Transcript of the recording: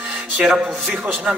Χέρα που δίχως να